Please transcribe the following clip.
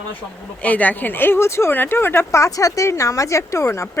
এই দেখেন, এই হচ্ছে ওড়নাটা, ওটা 5 হাতের নামাজি একটা ওড়না।